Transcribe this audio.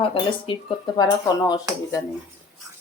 তাহলে স্কিপ করতে পারো, কোনো অসুবিধা নেই।